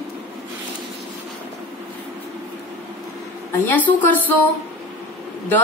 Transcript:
અહીંયા શું કરશો?